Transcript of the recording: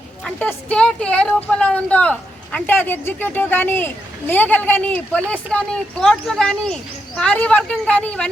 అంటే స్టేట్ ఏ రూపంలో ఉందో, అంటే అది ఎగ్జిక్యూటివ్ కానీ, లీగల్ కానీ, పోలీస్ కానీ, కోర్టులు కానీ, కార్యవర్గం కానీ, ఇవన్నీ.